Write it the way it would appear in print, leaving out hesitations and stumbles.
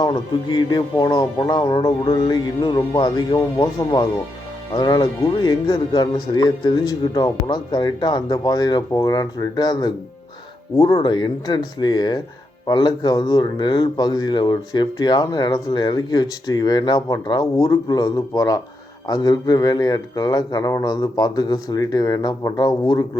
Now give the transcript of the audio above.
அவனை தூக்கிக்கிட்டே போனோம் அப்படின்னா அவனோட உடல்நிலை இன்னும் ரொம்ப அதிகமாக மோசமாகும். அதனால் குரு எங்கே இருக்காருன்னு சரியாக தெரிஞ்சுக்கிட்டோம் அப்படின்னா கரெக்டாக அந்த பாதையில் போகலான்னு சொல்லிட்டு அந்த ஊரோட என்ட்ரன்ஸ்லேயே பல்லக்கை வந்து ஒரு நிழல் பகுதியில் ஒரு சேஃப்டியான இடத்துல இறக்கி வச்சுட்டு இவன் என்ன பண்ணுறான், ஊருக்குள்ளே வந்து போகிறான். அங்கே இருக்கிற வேலையாட்கள்லாம் கணவனை வந்து பார்த்துக்க சொல்லிட்டு இவன் என்ன பண்ணுறான், ஊருக்குள்ளே.